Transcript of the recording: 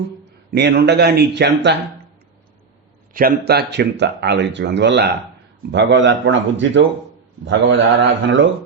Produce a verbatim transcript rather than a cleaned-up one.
నేనుండగా నీ చెంత చెంత చింత ఆలోచించు. అందువల్ల భగవదర్పణ బుద్ధితో భగవదారాధనలో.